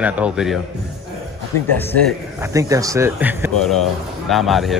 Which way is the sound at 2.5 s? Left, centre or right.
Centre.